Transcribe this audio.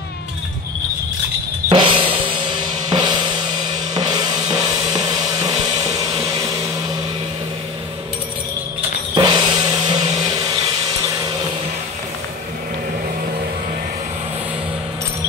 (no speech)